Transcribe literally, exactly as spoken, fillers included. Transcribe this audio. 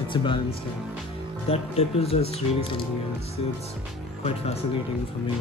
It's a balanced act. That tip is just really something else. It's quite fascinating for me.